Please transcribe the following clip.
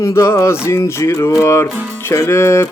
Zincir var.